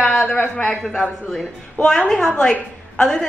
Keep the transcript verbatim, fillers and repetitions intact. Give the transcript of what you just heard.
The rest of my exes, absolutely. Well, I only have like, other than